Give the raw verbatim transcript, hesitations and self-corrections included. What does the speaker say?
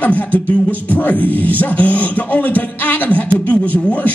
Had to do was praise. The only thing Adam had to do was worship.